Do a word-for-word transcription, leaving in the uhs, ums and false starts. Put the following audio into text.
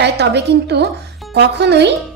তবে কিন্তু কখনোই।